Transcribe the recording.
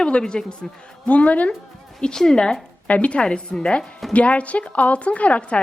Bulabilecek misin? Bunların içinde, yani bir tanesinde gerçek altın karakter.